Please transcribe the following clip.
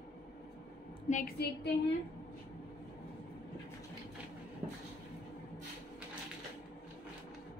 Next देखते हैं।